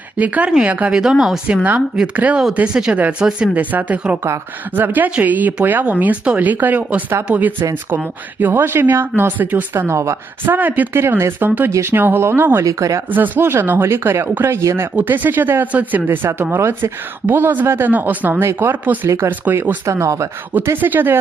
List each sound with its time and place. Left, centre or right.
0.2 s speech: centre
2.1 s speech: centre
4.2 s speech: right
9.7 s speech: right
10.4 s speech: right
11.0 s speech: right
12.6 s speech: right
13.1 s speech: right
14.9 s speech: right
19.3 s speech: right
19.8 s speech: right
20.7 s speech: right